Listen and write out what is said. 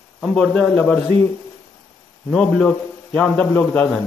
ئەم بۆردە لە بەرزی 9 بلۆک یان 10 بلۆک دادەنرێت.